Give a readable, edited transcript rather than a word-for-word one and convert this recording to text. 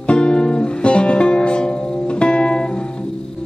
(no speech)